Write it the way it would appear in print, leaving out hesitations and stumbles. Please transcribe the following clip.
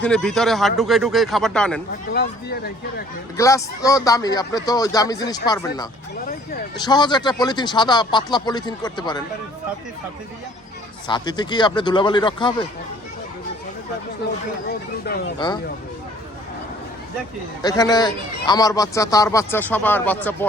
ভিতরে হাত ঢুকে ঢুকে খাবারটা আনেন। গ্লাস দিয়ে রেখে রাখেন। গ্লাস তো দামি, আপনি তো ওই দামি জিনিস পারবেন না। সহজ একটা পলিথিন, সাদা পাতলা পলিথিন করতে পারেন। সাথীতে কি আপনি ধুলাবালি রক্ষা হবে? হ্যাঁ? এখানে আমার বাচ্চা, তার বাচ্চা, সবার বাচ্চা।